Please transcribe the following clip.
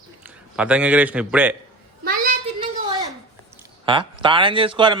పతంగ ఎగరేసిన ఇప్పుడే. మళ్ళీ తిన్నాక పోదాం. తాళం చేసుకోవాలి.